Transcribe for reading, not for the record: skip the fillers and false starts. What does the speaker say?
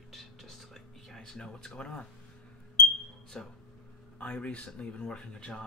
Just to let you guys know what's going on. So, I recently been working a job.